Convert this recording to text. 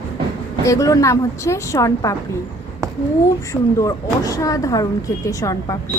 এগুলোর নাম হচ্ছে শন পাপড়ি। খুব সুন্দর, অসাধারণ খেতে শন পাপড়ি।